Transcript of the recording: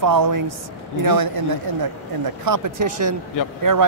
Followings, you know, in the competition. Yep. Air.